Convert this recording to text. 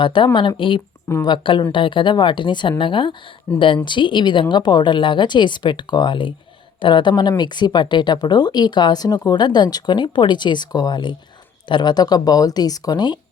తర్వాత మనం ఈ వక్కలు ఉంటాయి కదా, వాటిని సన్నగా దంచి ఈ విధంగా పౌడర్ లాగా చేసి పెట్టుకోవాలి. తర్వాత మనం మిక్సీ పట్టేటప్పుడు ఈ కాసును కూడా దంచుకొని పొడి చేసుకోవాలి. తర్వాత ఒక బౌల్ తీసుకొని.